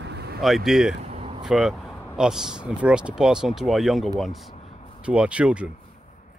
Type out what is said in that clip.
Idea for us and for us to pass on to our younger ones, to our children.